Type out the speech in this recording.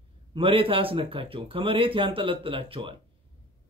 መሬት አያስነካቸውም፣ ከመሬት ያንጠለጥላቸዋል።